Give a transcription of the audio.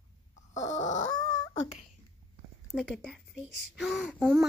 Oh, okay. Look at that face. Oh my.